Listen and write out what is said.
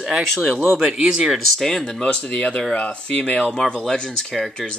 Actually a little bit easier to stand than most of the other female Marvel Legends characters.